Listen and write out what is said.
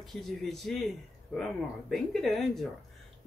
Aqui dividir, vamos, ó, bem grande, ó.